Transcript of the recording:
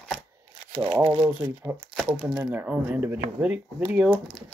So all those will be opened in their own individual video.